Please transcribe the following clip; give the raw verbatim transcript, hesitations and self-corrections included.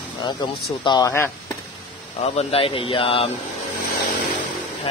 Đó, Komatsu to ha. Ở bên đây thì uh,